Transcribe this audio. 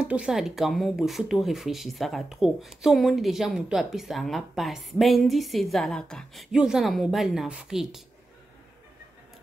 Tosala likambo boye, faut torefléchisaka trop. So omoni déjà moto apesaka nga mpasi, baindice ezalaka. Yo oza na mobali na Afrique.